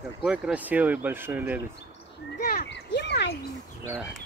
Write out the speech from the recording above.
Какой красивый большой лебедь. Да, и маленький. Да.